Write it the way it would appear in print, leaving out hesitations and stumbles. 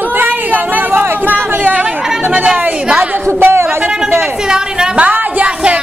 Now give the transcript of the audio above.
Contigo, no me voy. Quítame de ahí, quítame de ahí. Váyase usted, váyase usted. Váyase.